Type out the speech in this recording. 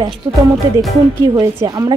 ব্যস্ততমতে দেখুন কি হয়েছে। আমরা।